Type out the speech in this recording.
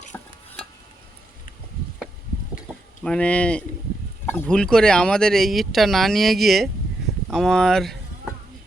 মানে ভুল করে আমাদের এই ইটটা না নিয়ে গিয়ে আমার।